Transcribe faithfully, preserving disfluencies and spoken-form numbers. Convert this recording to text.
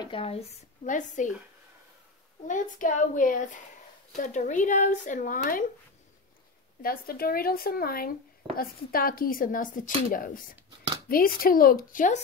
Guys, let's see. Let's go with the Doritos and lime. That's the Doritos and lime. That's the Takis, and that's the Cheetos. These two look just